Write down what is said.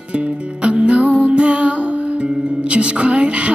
I know now just quite how.